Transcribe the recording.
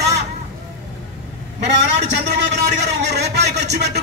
మరి ఆనాడు చంద్రబాబు నాయుడు గారు ఒక రూపాయి ఖర్చు పెట్టు.